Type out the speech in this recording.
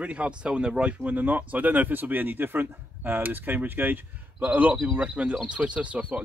Really hard to tell when they're ripe and when they're not, so I don't know if this will be any different, this Cambridge Gauge, but a lot of people recommend it on Twitter, so I thought I'd